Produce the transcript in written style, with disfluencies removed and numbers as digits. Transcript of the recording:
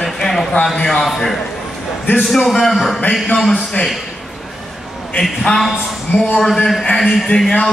Ken will prod me off here. This November, make no mistake, it counts more than anything else.